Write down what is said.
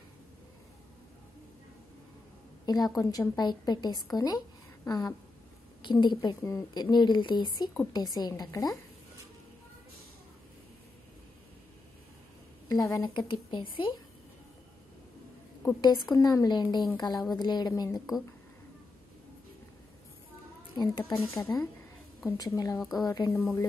ఇలా కొంచెం పైకి పెట్టేసుకొని కిందికి పెట్టి నీడిల్ తీసి కుట్టేసేయండి. అక్కడ ఇలా వెనక్కి తిప్పేసి కుట్టేసుకుందాంలేండి, ఇంకా అలా వదిలేయడం ఎందుకు, ఎంత పని కదా. కొంచెం ఇలా ఒక 2 ముళ్ళు.